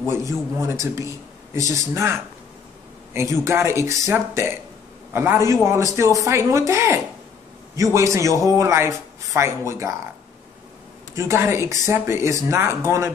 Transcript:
What you want it to be. It's just not. And you got to accept that. A lot of you all are still fighting with that. You wasting your whole life fighting with God. You got to accept it. It's not going to